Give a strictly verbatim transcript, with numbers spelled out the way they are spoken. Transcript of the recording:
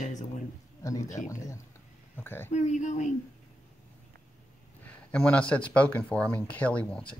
Is a one. I need that one then. Okay. Where are you going? And when I said spoken for, I mean Kelly wants it.